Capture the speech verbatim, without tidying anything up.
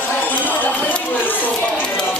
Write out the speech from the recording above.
When you were in high school, it was so popular.